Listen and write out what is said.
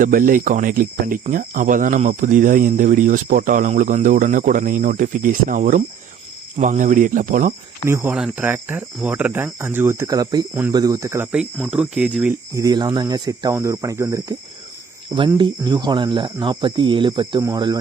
இந்த பெல் ஐக்கானை கிளிக் பண்ணிக்கங்க. அப்போ தான் நம்ம புதிதாக எந்த வீடியோஸ் போட்டாலும் உங்களுக்கு வந்து உடனுக்குடனே நோட்டிஃபிகேஷனாக வரும். வாங்க வீடியோக்குள்ள போகலாம். New Holland tractor, water tank, 5 கொத்து கலப்பை, 9 கொத்து கலப்பை மற்றும் கேஜிவில் இது எல்லாம் தாங்க செட்டாக வந்து விற்பனைக்கு வந்திருக்கு. வண்டி நியூ ஹாலண்டில் 4710 மாடல்.